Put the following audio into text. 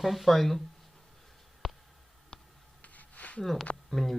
Файно. Ну, мені.